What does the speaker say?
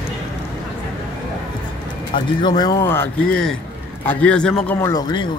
Aquí comemos, aquí hacemos como los gringos.